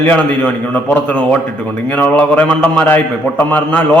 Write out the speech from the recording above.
കല്യാണം തീരുമാനിക്കുന്നുണ്ട് പുറത്തിന്ന് വോട്ടിട്ടുകൊണ്ട്. ഇങ്ങനെയുള്ള കുറെ മണ്ടന്മാരായിപ്പോയി. പൊട്ടന്മാരെന്നാ.